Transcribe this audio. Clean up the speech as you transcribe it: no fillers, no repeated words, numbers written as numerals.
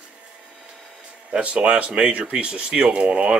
That's the last major piece of steel going on.